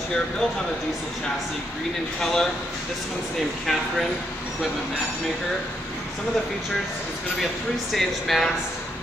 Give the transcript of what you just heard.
Here, built on a diesel chassis, green in color. This one's named Catherine, equipment matchmaker. Some of the features, it's going to be a three-stage mast.